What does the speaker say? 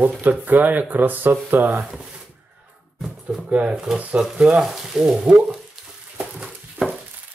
Вот такая красота. Такая красота. Ого!